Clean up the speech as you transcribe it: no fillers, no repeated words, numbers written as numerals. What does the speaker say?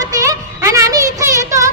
होते आणि आम्ही इथे येतो.